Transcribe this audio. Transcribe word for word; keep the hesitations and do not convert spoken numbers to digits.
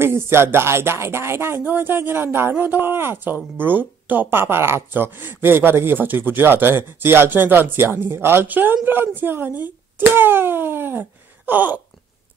Dai, dai, dai, dai, dove c'è che andare? Brutto paparazzo, brutto paparazzo. Vedi, guarda che io faccio il pugilato, eh. Sì, al centro anziani, al centro anziani. Yeah! Oh.